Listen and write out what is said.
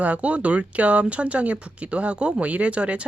하고 놀 겸 천정에 붓기도 하고 뭐 이래저래.